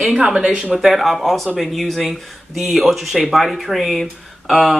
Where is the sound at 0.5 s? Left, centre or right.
Right.